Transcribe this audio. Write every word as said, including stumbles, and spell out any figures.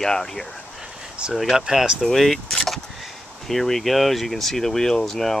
Out here. So I got past the weight. Here we go. As you can see, the wheels now.